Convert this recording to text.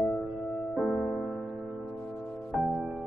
(no speech)